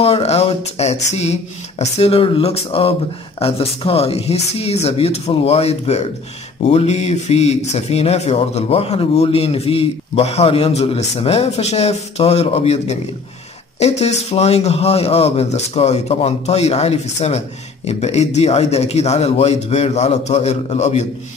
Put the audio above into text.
Out at sea, a sailor looks up at the sky. He sees a beautiful white bird. بيقول لي في سفينة في عرض البحر، بيقول لي إن في بحار ينظر إلى السماء فشاف طائر أبيض جميل. It is flying high up in the sky. طبعا طاير عالي في السماء، يبقى it دي عايدة أكيد على ال white bird، على الطائر الأبيض.